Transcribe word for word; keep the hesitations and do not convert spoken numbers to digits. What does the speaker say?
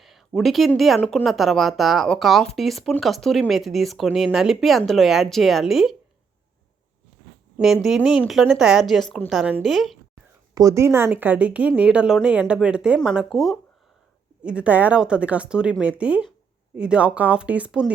ఉడికింది అనుకున్న తర్వాత ఒక half tea spoon కస్తూరి మేతి తీసుకొని నలిపి అందులో యాడ్ చేయాలి. నేను దీన్ని ఇంట్లోనే తయారు చేసుకుంటానండి. పుదీనాని కడిగి నీడలోనే ఎండబెడితే మనకు ఇది తయారవుతుంది కస్తూరి మేతి. ఇది ఒక half tea spoon.